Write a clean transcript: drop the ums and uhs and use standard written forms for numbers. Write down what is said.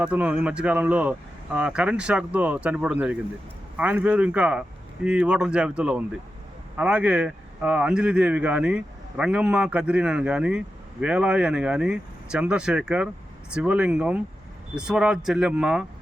అతను ఈ మధ్యకాలంలో కరెంట్ షాక్తో చనిపోవడం జరిగింది. ఆయన పేరు ఇంకా ఈ ఓటర్ల జాబితాలో ఉంది. అలాగే అంజలిదేవి కానీ, రంగమ్మ కదిరిన్ అని కానీ, వేలాయి అని కానీ, చంద్రశేఖర్, శివలింగం, విశ్వరాజ్ చెల్లెమ్మ,